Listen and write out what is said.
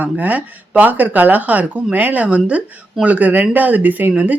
பார்க்கறக்கு அழகாக இருக்கும். மேலே வந்து உங்களுக்கு ரெண்டாவது டிசைன் வந்து.